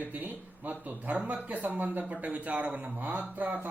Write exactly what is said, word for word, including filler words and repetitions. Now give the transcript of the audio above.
ಹೇಳ್ತೀನಿ ಮತ್ತು ಧರ್ಮಕ್ಕೆ ಸಂಬಂಧಪಟ್ಟ ವಿಚಾರವನ್ನು ಮಾತ್ರ.